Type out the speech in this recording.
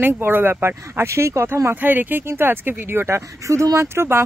অনেক বড় ব্যাপার। আর সেই কথা মাথায় রেখেই কিন্তু আজকে ভিডিওটা শুধুমাত্র।